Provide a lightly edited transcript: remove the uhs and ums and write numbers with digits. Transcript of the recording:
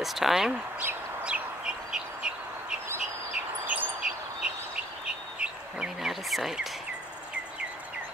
This time. Going out of sight.